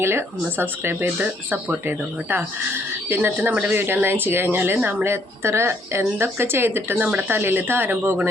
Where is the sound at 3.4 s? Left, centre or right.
Right.